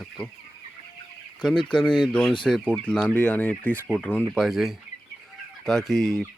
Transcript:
शकतो. कमीत कमी 200 फूट लांबी आणि 30 फूट रुंद पाहिजे, ताकी.